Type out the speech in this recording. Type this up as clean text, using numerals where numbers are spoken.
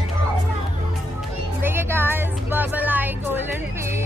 देखिए guys, bubble eye golden.